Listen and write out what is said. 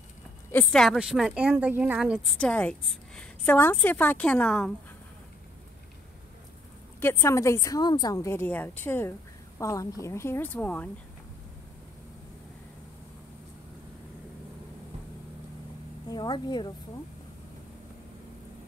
establishment in the United States. So I'll see if I can get some of these homes on video too while I'm here. Here's one. They are beautiful.